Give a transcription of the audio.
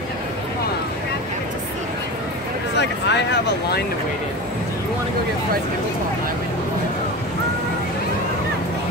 It's like I have a line to wait in. Do you want to go get fried pickles while I wait in line?